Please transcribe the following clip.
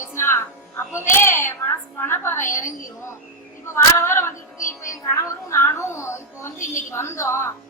அப்பவே மனப்பாரம் இறங்கிரும். இப்போ வார வாரம் வந்துட்டு இருக்கு. இப்போ என் கணவரும் நானும் இப்போ வந்து இன்னைக்கு வந்தோம்.